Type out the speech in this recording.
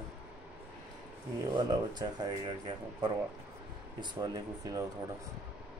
ये वाला बच्चा खाएगा क्या ऊपर वाला? इस वाले को खिलाओ थोड़ा सा।